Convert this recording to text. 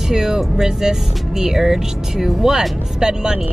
To resist the urge to, one, spend money.